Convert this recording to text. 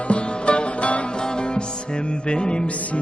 Sen benimsin.